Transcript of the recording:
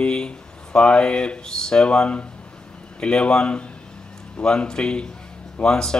5 7 11 13 17.